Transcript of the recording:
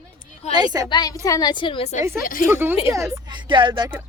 Harika. Neyse. Ben bir tane açarım mesela. Neyse, TOGG'umuz geldi. Geldi derken.